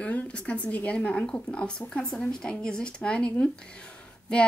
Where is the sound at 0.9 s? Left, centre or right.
Centre.